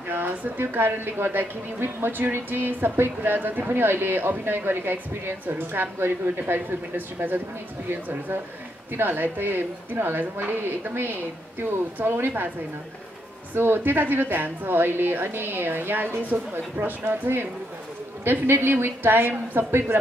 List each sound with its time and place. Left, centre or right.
0.1 s a woman's voice: right
7.2 s speech: right
8.9 s a woman's voice: right
13.6 s a woman's voice: right